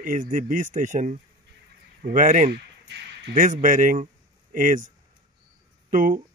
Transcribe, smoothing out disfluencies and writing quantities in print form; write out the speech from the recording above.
Is the B station, wherein this bearing is 2.